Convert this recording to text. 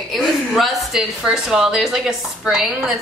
It was rusted, first of all. There's like a spring that's